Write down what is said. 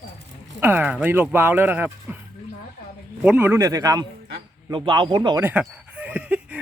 ตอนนี้หลบวาล์วแล้วนะครับ พ้นหมดรุ่นเนี่ยเสียคำ หลบวาล์วพ้นบอกว่าวะเนี่ย